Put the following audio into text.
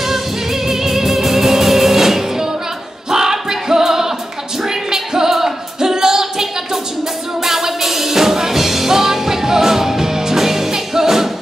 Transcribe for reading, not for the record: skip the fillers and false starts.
Please, you're a heartbreaker, a dream maker, a love taker. Don't you mess around with me. You're a heartbreaker, dream maker.